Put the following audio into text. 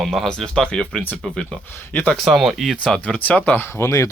На газліфтах її, в принципі, видно. І так само і ця дверцята, вони.